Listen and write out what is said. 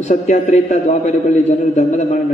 ಸತ್ಯ, ತ್ರೇತ, ದ್ವಾಪರಗಳಲ್ಲಿ ಜನರು ಧರ್ಮದ ಮಾರ್ಗ.